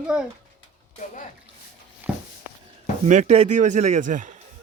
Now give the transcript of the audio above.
মেঘটা এইদিকে বেশি লেগেছে।